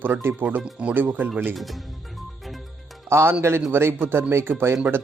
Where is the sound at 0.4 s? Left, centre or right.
Right.